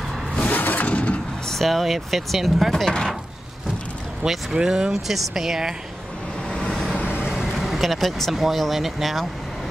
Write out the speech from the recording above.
So it fits in perfect with room to spare. I'm gonna put some oil in it now.